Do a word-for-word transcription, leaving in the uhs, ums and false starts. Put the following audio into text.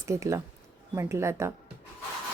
घेतला. म्हटलं आता.